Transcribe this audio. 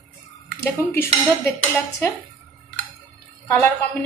দেখুন কি সুন্দর দেখতে লাগছে, কালার কম্বিনেশন।